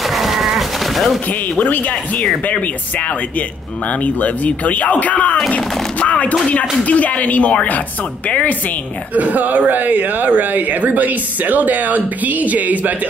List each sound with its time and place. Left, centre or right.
0.0 s a sound: centre
1.6 s speech: left
9.1 s speech: right